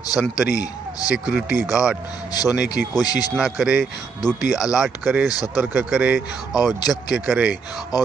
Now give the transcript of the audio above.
संतरी, security guard सोने की कोशिश ना करे, ड्यूटी अलर्ट करे, सतर्क करे और जग के करे। और।